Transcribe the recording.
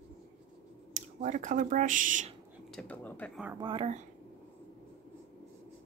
Watercolor brush, dip a little bit more water.